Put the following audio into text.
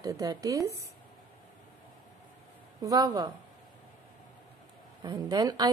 That is Vaava. And then I